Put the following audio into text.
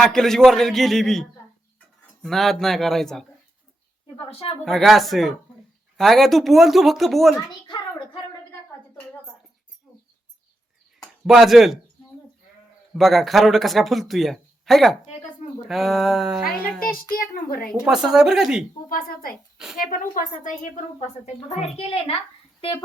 10 किलोची ऑर्डर गेली बी. नाद नाही करायचा. हे बघा शाबू. अगं असं. अगं तू बोल, तू फक्त बोल. आणि खारवड, खारवड बी दाखवते तो बघा. बाजल बघा, खारवड कसं काय फुलतो या, हाय का? एकच नंबर. हा. खायला टेस्टी एक नंबर आहे. उपासाच आहे बरं का ती. उपासाच आहे. हे पण उपासाच आहे, हे पण उपासाच आहे. बाहेर केलंय ना ते.